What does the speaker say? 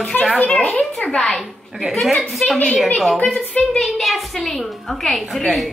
Ik geef je er hint erbij. Oké, Je kunt het vinden in de Efteling. Oké, 3,